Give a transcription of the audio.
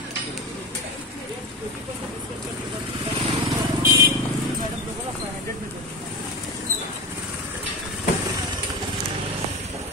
Madam तो बोला 500 में।